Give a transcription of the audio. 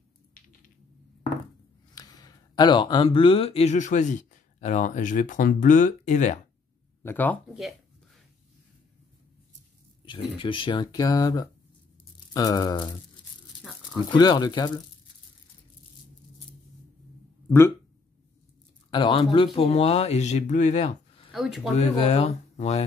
Alors, un bleu et je choisis. Alors, je vais prendre bleu et vert. D'accord? Ok. Je vais piocher un câble. Une couleur de câble. Bleu. Alors, un bleu pour moi et j'ai bleu et vert. Ah oui, tu prends bleu et vert. Ouais.